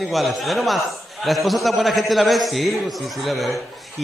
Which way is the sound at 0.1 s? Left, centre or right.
Centre.